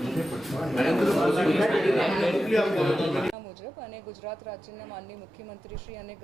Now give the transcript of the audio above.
મુજબ અને ગુજરાત રાજ્યના માનનીય મુખ્યમંત્રી શ્રી અને